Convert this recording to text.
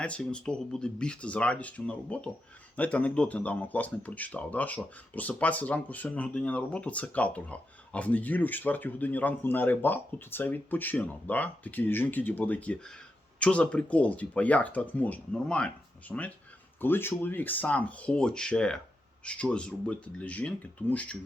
Він з того буде бігти з радістю на роботу. Знаєте, анекдот недавно класний прочитав, да, що просипатися зранку в 7 годині на роботу — це каторга, а в неділю в 4 годині ранку на рибалку — то це відпочинок. Да? Такі жінки, типу, такі, що за прикол, типу, як так можна? Нормально, розумієте? Коли чоловік сам хоче щось зробити для жінки, тому що